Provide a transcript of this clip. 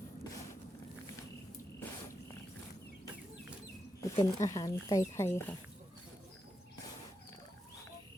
นี่เป็นอาหารไก่ไข่ค่ะ